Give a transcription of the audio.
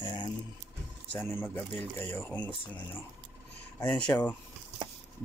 Ayan. Sana mag-avail kayo kung gusto niyo. Ayan siya oh.